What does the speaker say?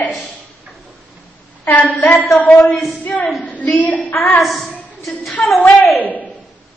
And let the Holy Spirit lead us to turn away.